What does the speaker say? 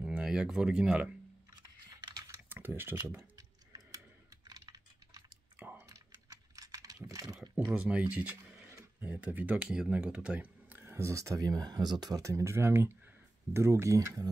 jak w oryginale. Tu jeszcze, żeby trochę urozmaicić te widoki. Jednego tutaj zostawimy z otwartymi drzwiami. Drugi.